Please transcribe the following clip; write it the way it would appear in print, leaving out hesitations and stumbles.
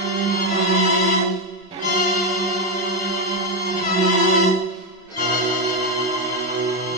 (no speech)